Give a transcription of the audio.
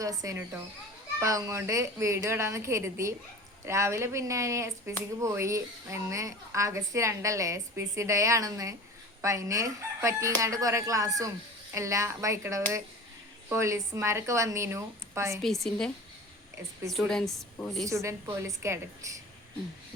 ദിവസേനു കേട്ടോ. അപ്പം അതുകൊണ്ട് വീഡിയോ ഇടാന്ന് കരുതി. രാവിലെ പിന്നെ ഞാൻ SPCക്ക് പോയി. ഇന്ന് ആഗസ്റ്റ് 2 അല്ലേ, SPC day ആണെന്ന്. അപ്പം അതിന് പറ്റിങ്ങാണ്ട് കുറേ ക്ലാസ്സും എല്ലാ Vazhikkadavu പോലീസുമാരൊക്കെ വന്നിനു. SPCന്റെ SPC. Students police. Student police cadet.